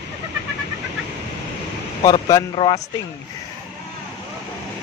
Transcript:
Korban roasting.